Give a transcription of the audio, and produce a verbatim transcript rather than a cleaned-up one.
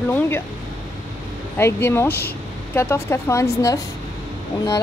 Longue avec des manches, quatorze quatre-vingt-dix-neuf. On a